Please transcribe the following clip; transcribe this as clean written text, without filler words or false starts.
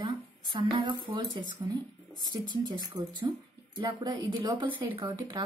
సన్నగా ఫోల్డ్ చేసుకుని స్టిచ్చింగ్ చేసుకోవచ్చు. ఇలా కూడా ఇది లోపల సైడ్ కాబట్టి.